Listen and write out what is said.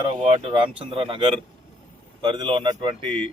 ward Ramachandra Nagar పరిధిలో ఉన్నటువంటి